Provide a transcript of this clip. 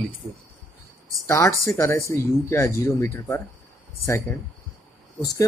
लिख दो। स्टार्ट से कर रहा है इसलिए u क्या है 0 मीटर पर सेकंड। उसके।